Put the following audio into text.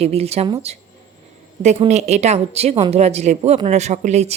Table চামচ। দেখুন, এটা হচ্ছে গন্ধরাজ লেবু, আপনারা সকলেই।